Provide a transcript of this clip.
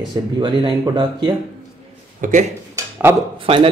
से बी वाली लाइन को डार्क किया। ओके, अब फाइनली।